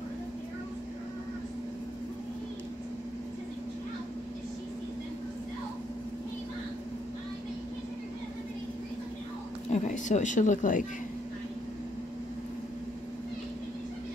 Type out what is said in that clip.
Okay, so it should look like.